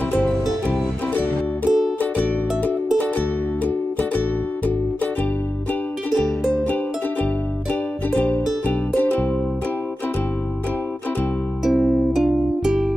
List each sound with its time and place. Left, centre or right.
0.7 s music: left
8.1 s music: left
11.8 s music: centre
12.2 s music: centre